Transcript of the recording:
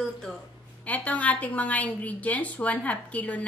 Luto. Ito ang ating mga ingredients. 1/2 kilo.